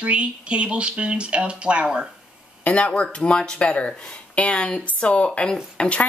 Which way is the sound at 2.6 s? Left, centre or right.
Left.